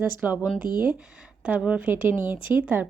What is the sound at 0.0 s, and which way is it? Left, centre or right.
Speech, right.